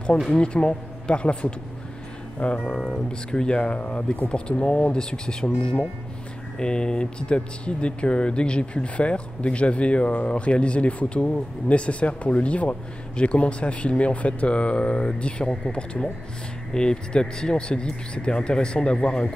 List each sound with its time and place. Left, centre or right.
0.3 s speech: left